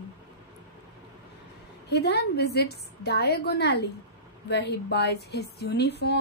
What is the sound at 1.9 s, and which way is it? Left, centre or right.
A woman's voice, left.